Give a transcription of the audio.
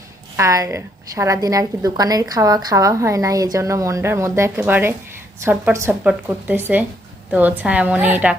আর সারাদিন আর কি দোকানের খাওয়া খাওয়া হয় না, এজন্য মনটার মধ্যে একেবারে ছটপট ছটপট করতেছে। তো ছায়ামণি টাকা।